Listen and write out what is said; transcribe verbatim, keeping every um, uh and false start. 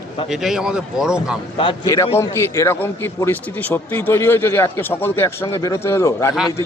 এটাই আমাদের বড় কাম। এরকম কি এরকম কি পরিস্থিতি সত্যিই তৈরি হয়েছে যে আজকে সকলকে একসঙ্গে বেরোতে হলো রাজনৈতিক?